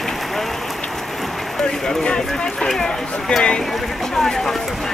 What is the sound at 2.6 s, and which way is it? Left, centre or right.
Speech, centre.